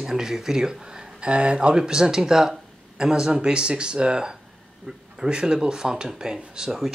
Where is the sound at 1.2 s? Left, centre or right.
Right.